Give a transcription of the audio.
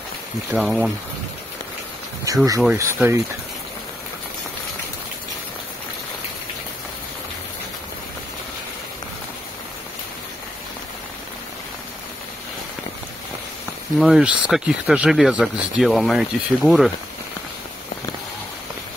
И там он чужой стоит. Ну и из каких-то железок сделаны эти фигуры.